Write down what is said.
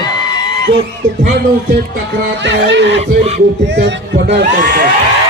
जो तूफानों से टकराता है, उसे गोपीचंद पडळकर कहते हैं।